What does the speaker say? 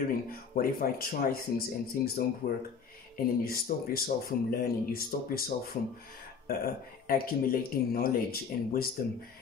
What if I try things and things don't work? And then you stop yourself from learning, you stop yourself from accumulating knowledge and wisdom.